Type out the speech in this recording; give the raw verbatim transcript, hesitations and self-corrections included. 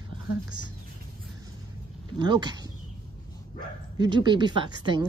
Fox. Okay. You do baby fox things.